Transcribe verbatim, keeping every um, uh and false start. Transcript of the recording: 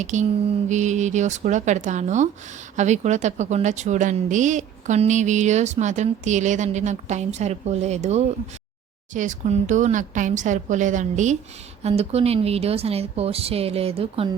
Making videos కూడా పెడతాను, అవి కూడా తప్పకుండా చూడండి. కొన్ని వీడియోస్ మాత్రం తీయలేదండి, నాకు టైం సరిపోలేదు. చేసుకుంటూ నాకు టైం సరిపోలేదండి, అందుకు నేను వీడియోస్ అనేది పోస్ట్ చేయలేదు కొన్ని.